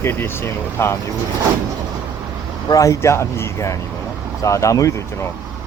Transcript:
ကယ်တင်ရှင်လိုအထာမျိုးတွေပရဟိတအမိခံတွေပေါ့နော်။ဒါမျိုးတွေဆိုကျွန်တော်